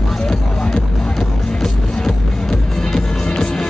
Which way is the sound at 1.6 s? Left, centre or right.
Centre.